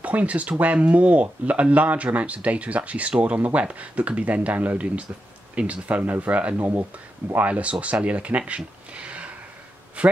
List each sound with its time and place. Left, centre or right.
0.0 s speech: right
6.6 s speech: right
7.3 s speech: right